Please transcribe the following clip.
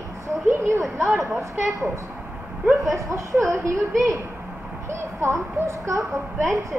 so he knew a lot about scarecrows. Rufus was sure he would win. He found two scout of pencils.